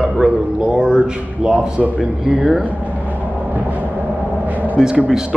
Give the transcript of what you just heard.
Got rather large lofts up in here. These can be